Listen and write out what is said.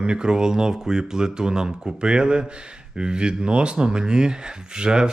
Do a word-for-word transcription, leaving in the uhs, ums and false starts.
Мікроволновку і плиту нам купили. Відносно мені вже.